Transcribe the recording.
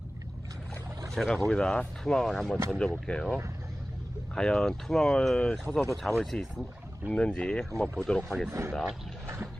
제가 거기다 투망을 한번 던져 볼게요. 과연 투망을 서서도 잡을 수 있는지 한번 보도록 하겠습니다.